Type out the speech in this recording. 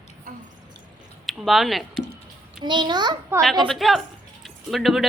బాగున్నాయి. నేను కాకపోతే బుడ్డ బుడ్డ.